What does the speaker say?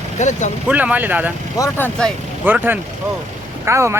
चालू. कुठला माल आहे दादा? गोरठांचा आहे. गोरठण. हो. काय हो?